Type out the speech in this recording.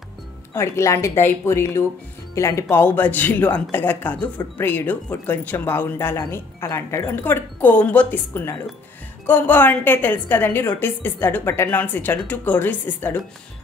వాడికి ఇలాంటి దైపూరీలు, ఇలాంటి పావు బజ్జీలు అంతగా కాదు, ఫుడ్ ప్రియుడు, ఫుడ్ కొంచెం బాగుండాలని అలా అంటాడు. అందుకే వాడు కోంబో తీసుకున్నాడు. కోంబో అంటే తెలుసు కదండి, రొటీస్ ఇస్తాడు, బటర్ నాన్స్ ఇచ్చాడు, 2 కర్రీస్ ఇస్తాడు.